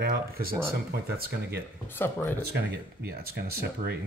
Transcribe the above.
Out because at some point that's going to get separated. It's going to get, yeah, it's going to separate.